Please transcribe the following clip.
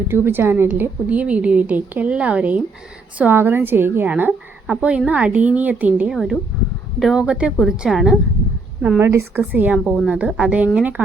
YouTube ചാനലിലെ പുതിയ വീഡിയോയിലേക്ക് എല്ലാവരെയും സ്വാഗതം ചെയ്യുകയാണ്. അപ്പോൾ ഇന്ന് അഡീനിയത്തിന്റെ ഒരു രോഗത്തെക്കുറിച്ചാണ് നമ്മൾ ഡിസ്കസ് ചെയ്യാൻ പോകുന്നത്. അതെങ്ങനെ